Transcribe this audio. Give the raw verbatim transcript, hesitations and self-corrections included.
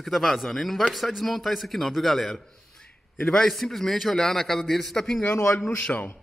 Aqui tá vazando. Ele não vai precisar desmontar isso aqui não, viu, galera? Ele vai simplesmente olhar na casa dele se tá pingando óleo no chão.